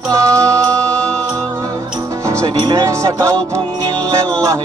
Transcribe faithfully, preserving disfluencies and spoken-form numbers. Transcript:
Se nimensä kaupungille.